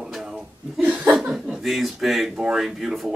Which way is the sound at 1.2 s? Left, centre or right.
Centre.